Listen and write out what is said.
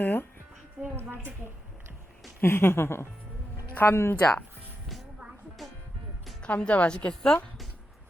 이거 맛있겠다. 감자. 이거 맛있겠다. 감자 맛있겠어?